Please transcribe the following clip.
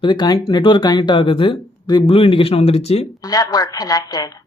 இது network connect ஆகுது. இது ப்ளூ இண்டிகேஷன் வந்துடுச்சு. Network connected.